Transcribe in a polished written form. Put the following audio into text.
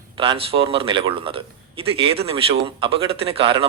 Transformer നിലകൊള്ളുന്നത്. ഇത് ഏത് നിമിഷവും അപകടത്തിന് കാരണം.